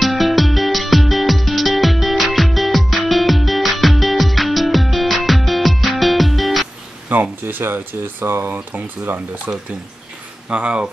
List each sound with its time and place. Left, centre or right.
0.0 s music: centre
7.1 s speech: right
10.5 s speech: centre